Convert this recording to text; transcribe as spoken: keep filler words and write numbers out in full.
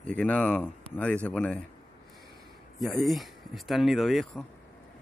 Y que no, nadie se pone. Y ahí está el nido viejo.